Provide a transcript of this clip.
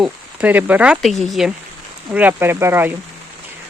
Перебирати її, вже перебираю.